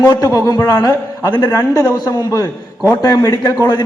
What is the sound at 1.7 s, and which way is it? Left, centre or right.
A man's voice, left.